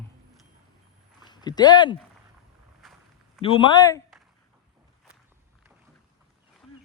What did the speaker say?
พี่เจน อยู่ไหม?